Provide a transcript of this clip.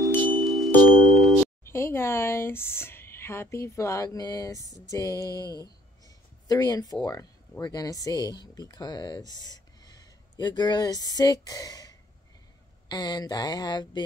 Hey guys, happy Vlogmas day 3 and 4, we're gonna say, because your girl is sick and I have been.